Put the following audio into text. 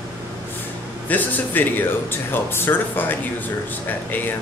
This is a video to help certified users at AM.